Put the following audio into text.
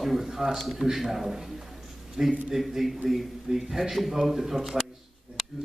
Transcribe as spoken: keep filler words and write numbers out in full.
Do with constitutionality. The, the, the, the, the pension vote that took place in two.